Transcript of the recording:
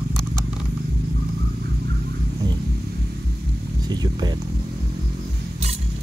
นี่ 4.8